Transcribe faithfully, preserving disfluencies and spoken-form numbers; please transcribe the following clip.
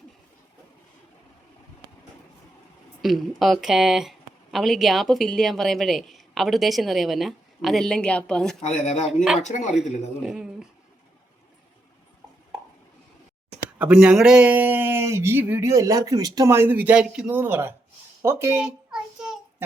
Okay. അവൾ ഈ gap fill ചെയ്യാൻ പറയുമ്പോഴേ അവിടെ ഉദ്ദേശം എന്നറിയാമോ? എന്നാ അതെല്ലാം ഗ്യാപ്പാണ്. അതെ അതെ അതാ കുഞ്ഞിന് അക്ഷരങ്ങൾ അറിയത്തില്ലല്ലോ, അതുകൊണ്ട്. അപ്പം ഞങ്ങളുടെ ഈ വീഡിയോ എല്ലാവർക്കും ഇഷ്ടമായെന്ന് വിചാരിക്കുന്നു എന്ന് പറ. ഓക്കെ.